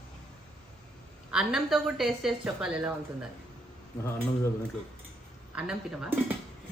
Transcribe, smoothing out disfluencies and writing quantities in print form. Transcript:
అన్నంతో కూడా టేస్ట్ చేసి చెప్పాలి ఎలా ఉంటుందని. అన్నం తినట్లేదు. అన్నం తినవా?